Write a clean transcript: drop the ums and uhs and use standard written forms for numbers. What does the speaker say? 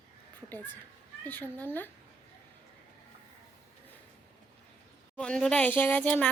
ফুটেছে, কি সুন্দর না? বন্ধুরা এসে গেছে মা।